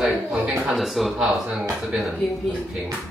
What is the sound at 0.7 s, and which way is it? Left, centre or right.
Speech, centre.